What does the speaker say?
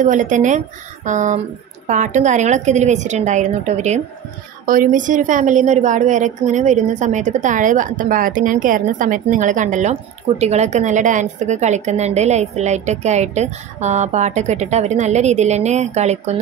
അതുപോലെ തന്നെ പാട്ടും കാര്യങ്ങളൊക്കെ ഇതിൽ വെച്ചിട്ടുണ്ടായിരുന്നു കേട്ടോ ഇവർ. ഒരുമിച്ച് ഒരു ഫാമിലിയിൽ നിന്ന് ഒരുപാട് പേരൊക്കെ ഇങ്ങനെ വരുന്ന സമയത്ത് ഇപ്പോൾ താഴെ ഭാഗത്ത് ഞാൻ കയറുന്ന സമയത്ത് നിങ്ങൾ കണ്ടല്ലോ, കുട്ടികളൊക്കെ നല്ല ഡാൻസൊക്കെ കളിക്കുന്നുണ്ട്. ലൈഫ് ലൈറ്റൊക്കെ ആയിട്ട് പാട്ടൊക്കെ ഇട്ടിട്ട് അവർ നല്ല രീതിയിൽ തന്നെ കളിക്കുന്നു.